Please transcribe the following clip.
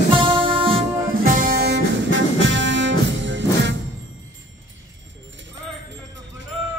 (no speech)